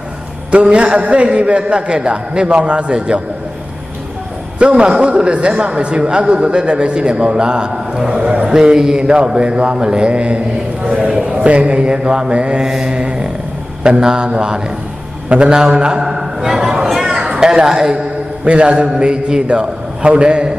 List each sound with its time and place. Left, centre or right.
0.5 s a man's voice: right
4.6 s a man's voice: right
12.6 s mantra: centre
12.9 s a sound: right
13.8 s a man's voice: right
15.7 s a sound: right
17.4 s a man's voice: centre